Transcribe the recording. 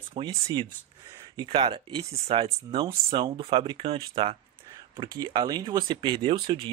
Conhecidos. E, cara, esses sites não são do fabricante, tá? Porque além de você perder o seu dinheiro,